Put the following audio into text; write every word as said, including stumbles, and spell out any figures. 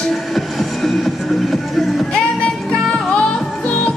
M N K Hoofdkop.